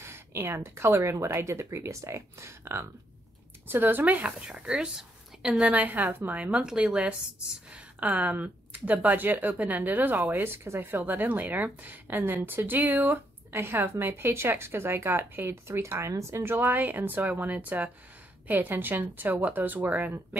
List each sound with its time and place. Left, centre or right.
0.0 s speech: right
4.5 s speech: centre
5.7 s speech: right